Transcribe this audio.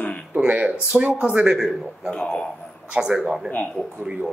とね、そよ風レベルのなんかこう風がね、こう来るよう。